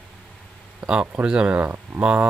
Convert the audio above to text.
あ、これじゃダメだな。ま